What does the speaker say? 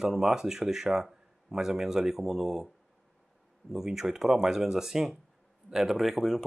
Tá no máximo, deixa eu deixar mais ou menos ali como no 28 Pro, mais ou menos assim. Dá pra ver que o brilho um